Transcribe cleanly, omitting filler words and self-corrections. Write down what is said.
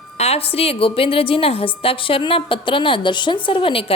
આપશ્રીએ ગોપેન્દ્રજીના હસ્તાક્ષરના પત્રના દર્શન સર્વને.